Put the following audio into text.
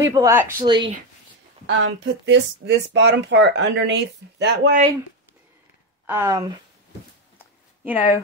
People actually put this bottom part underneath that way. You know,